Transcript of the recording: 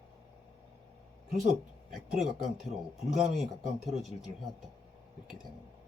그래서 100%에 가까운 테러, 뭐 불가능에 가까운 테러질들을 해왔다. 이렇게 되는 거예요.